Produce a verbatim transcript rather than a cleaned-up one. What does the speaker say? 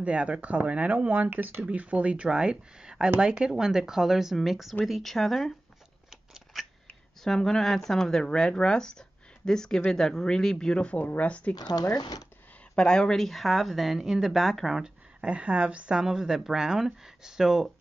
The other color, and I don't want this to be fully dried. I like it when the colors mix with each other. So I'm gonna add some of the red rust. This gives it that really beautiful rusty color. But I already have then in the background, I have some of the brown. So